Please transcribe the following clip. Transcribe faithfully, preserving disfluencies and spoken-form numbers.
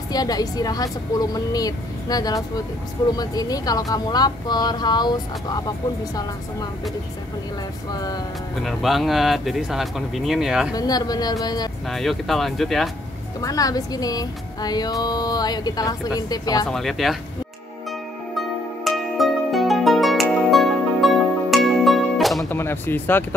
Pasti ada istirahat sepuluh menit. Nah, dalam sepuluh menit ini kalau kamu lapar, haus, atau apapun bisa langsung mampir di seven eleven. Bener banget, jadi sangat convenient ya. Bener, bener, bener. Nah, yuk kita lanjut ya. Kemana habis gini? Ayo, ayo kita langsung kita intip ya. Sama-sama lihat ya. Teman-teman F C Isa, kita